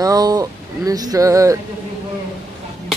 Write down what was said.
Now, Mr.